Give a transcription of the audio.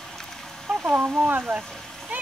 この子ワンワンワン。